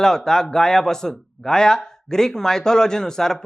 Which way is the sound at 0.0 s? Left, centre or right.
Centre.